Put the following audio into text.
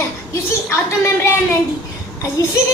You see outer membrane and as you see.